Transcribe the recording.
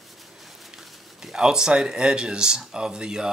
The outside edges of the